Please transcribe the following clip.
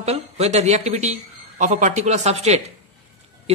Where the reactivity of a particular substrate.